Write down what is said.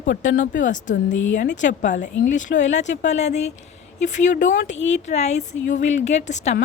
పొట్ట నొప్పి వస్తుంది అని చెప్పాలి. ఇంగ్లీష్లో ఎలా చెప్పాలి అది? If you don't eat rice, you will get stomach.